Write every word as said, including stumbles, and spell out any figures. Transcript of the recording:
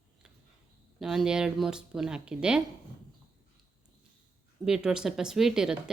ಒಂದು ಎರಡು ಮೂರು ಸ್ಪೂನ್ ಹಾಕಿದ್ದೆ. ಬೀಟ್ರೋಟ್ ಸ್ವಲ್ಪ ಸ್ವೀಟ್ ಇರುತ್ತೆ.